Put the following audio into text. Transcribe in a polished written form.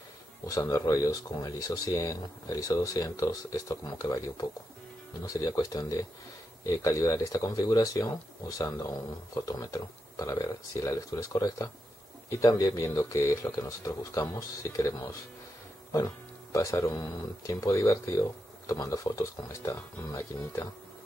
Usando rollos con el ISO 100, el ISO 200, esto como que varía un poco. No sería cuestión de calibrar esta configuración usando un fotómetro para ver si la lectura es correcta y también viendo qué es lo que nosotros buscamos si queremos, bueno, pasar un tiempo divertido tomando fotos con esta maquinita.